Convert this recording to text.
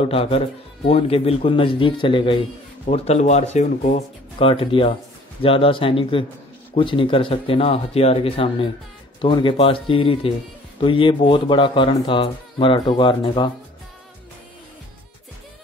उठाकर वो उनके बिल्कुल नज़दीक चले गए और तलवार से उनको काट दिया। ज़्यादा सैनिक कुछ नहीं कर सकते ना हथियार के सामने, तो उनके पास तीर ही थे। तो ये बहुत बड़ा कारण था मराठों का हारने का।